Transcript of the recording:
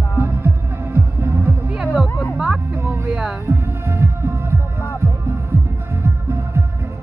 Es pievilku uz maksimumu, jā. Tad labi.